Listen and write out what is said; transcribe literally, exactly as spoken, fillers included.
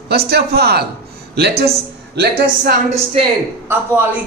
First of all, let us let us understand a polygon.